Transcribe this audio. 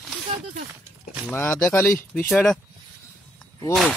না দেখালি বিষয়টা। ও।